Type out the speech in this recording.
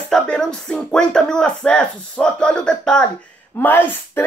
Está beirando 50 mil acessos. Só que olha o detalhe, mais